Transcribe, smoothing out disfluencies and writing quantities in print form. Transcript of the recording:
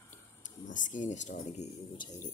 My skin is starting to get irritated.